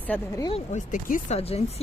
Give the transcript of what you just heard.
Гривень ось такі саджанці.